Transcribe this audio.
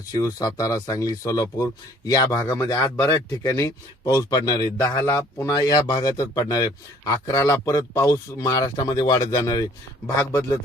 शिव, सातारा, सांगली, सोलापूर या भागामध्ये आज बऱ्याच ठिकाणी पाऊस पडणार आहे. 10ला पुन्हा या भागातच पडणार आहे. 11ला परत पाऊस महाराष्ट्रामध्ये वाढत जाणार आहे. भाग बदलत.